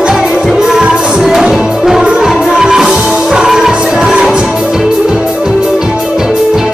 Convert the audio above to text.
Anything I say, why not?